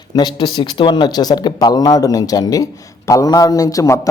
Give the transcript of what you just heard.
Next sixth one వచ్చేసరికి పల్నాడు నుంచి అండి. పల్నాడు నుంచి మొత్తం.